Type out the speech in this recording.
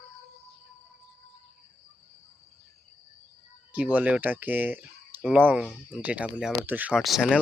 কি বলে ওটাকে, লং যেটা বলি আমরা, তো শর্ট চ্যানেল।